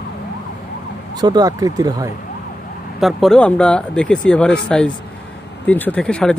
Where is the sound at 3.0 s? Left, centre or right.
Centre.